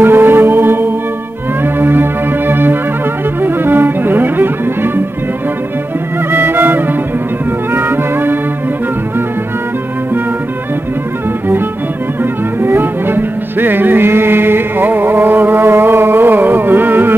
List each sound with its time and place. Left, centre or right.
0.0 s music: right
6.3 s music: right
12.2 s music: right